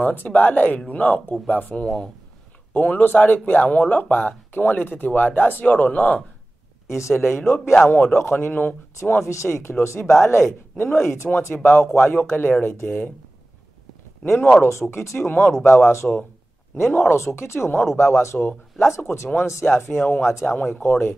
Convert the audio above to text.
Tí baálé ìlú náà kò gbà fún wọn. Òun ló sáré pe àwọn ọlọ́pàá kí wọ́n lè tètè wàá dá sí ọ̀rọ̀ náà. Ìṣẹ̀lẹ̀ yìí ló bí àwọn ọ̀dọ́ kan nínú tí wọ́n fi ṣe ìkìlọ̀ sí baálé nínú èyí tí wọ́n ti ba ọkọ̀ ayọ́kẹ́lẹ́ rẹ̀ jẹ́. Nínú ọ̀rọ̀ ṣókí tí Umaru bá wa sọ lásìkò tí wọ́n ń ṣe àfihàn òun àti àwọn ikọ̀ rẹ̀.